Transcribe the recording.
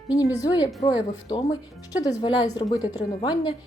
Мінімізує прояви втоми, що дозволяє зробити тренування.